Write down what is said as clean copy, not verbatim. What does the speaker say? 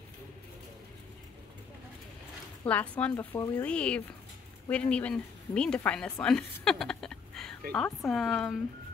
Last one before we leave. We didn't even mean to find this one. Awesome.